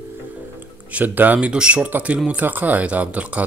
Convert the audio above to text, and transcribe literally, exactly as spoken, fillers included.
شد عميد الشرطة المتقاعد عبد القادر.